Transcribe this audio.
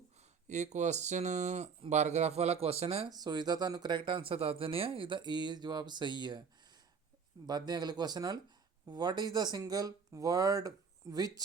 ایہہ کوئسچن بار گراف والا کوئسچن ہے، سو ایہدا تہانوں کریکٹ آنسر دس دیندے آ۔ ایہدا اے جواب صحیح ہے۔ ودھدے ہاں اگلے کوئسچن نال۔ What is the single word which